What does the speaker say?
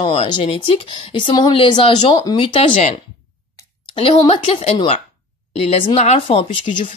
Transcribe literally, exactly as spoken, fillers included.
Génétique يسموهم les agents mutagènes، اللي هما ثلاث أنواع اللي لازم نعرفوهم puisque يجوا.